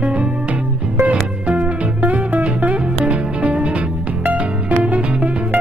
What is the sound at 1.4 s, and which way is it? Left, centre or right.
Music, right.